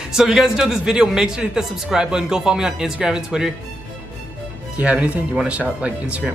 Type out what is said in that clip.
So if you guys enjoyed this video, make sure to hit that subscribe button. Go follow me on Instagram and Twitter. Do you have anything? Do you want to shout like Instagram?